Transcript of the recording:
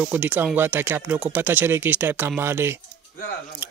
को दिखाऊंगा ताकि आप लोगों को पता चले कि इस टाइप का माल है।